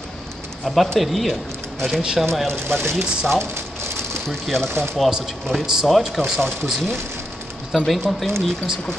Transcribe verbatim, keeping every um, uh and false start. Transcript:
A bateria, a gente chama ela de bateria de sal, porque ela é composta de cloreto de sódio, que é o sal de cozinha, e também contém o níquel em sua